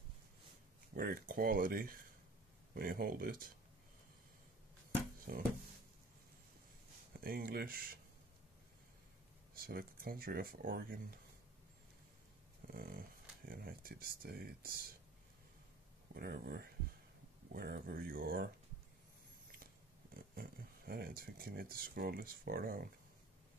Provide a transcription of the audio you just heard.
Very quality when you hold it. So, English, select country of origin, United States, whatever, wherever you are. I didn't think you need to scroll this far down.